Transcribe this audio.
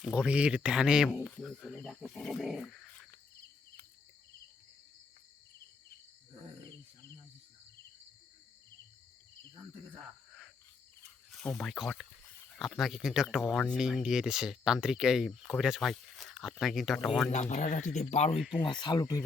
গভীর ধ্যানে। ও মাই গড, আপনাকে কিন্তু একটা ওয়ার্নিং দিয়ে দিয়েছে তান্ত্রিক এই কবিরাজ ভাই, আপনাকে কিন্তু একটা ওয়ার্নিং। লাফারাটিতে বারোই পোঙা সালুট।